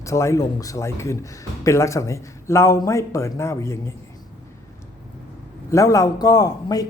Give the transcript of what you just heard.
สไลด์ลงสไลด์ขึ้น เป็นลักษณะนี้ เราไม่เปิดหน้าหวีอย่างนี้ แล้วเราก็ไม่